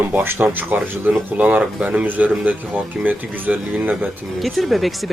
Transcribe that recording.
Baştan çıkarıcılığını kullanarak benim üzerimdeki hakimiyeti güzelliğinle betimliyorsun. Getir bebeksi.